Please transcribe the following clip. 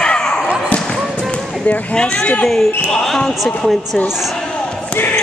There has to be consequences.